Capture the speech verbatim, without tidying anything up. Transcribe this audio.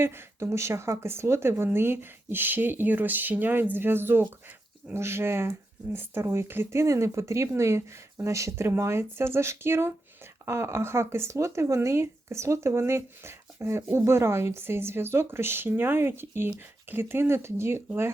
Тому що А Х-кислоти, вони іще і розчиняють зв'язок уже старої клітини, непотрібної, вона ще тримається за шкіру, а А Х-кислоти, вони, кислоти, вони убирають цей зв'язок, розчиняють, і клітини тоді легко.